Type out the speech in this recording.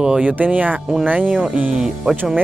Yo tenía 1 año y 8 meses.